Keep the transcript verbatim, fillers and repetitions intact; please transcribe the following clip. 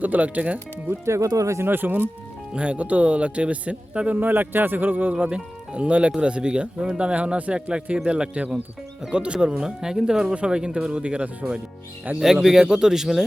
কত লাখ টাকা? ভুট্টা গতবার পাইছি নয়শো মন। হ্যাঁ, কত লাখ টাকা বেচছেন? তাতে নয় লাখ টাকা আছে খরচ বরচ বাদে। নয় লাখ টাকা আছে বিঘা। জমির দাম এখন আছে এক লাখ থেকে দেড় লাখ টাকা পর্যন্ত। কত পারবো না? হ্যাঁ, কিনতে পারবো, সবাই কিনতে পারবো, অধিকার আছে সবাই। এক বিঘা কত রিস মেলে?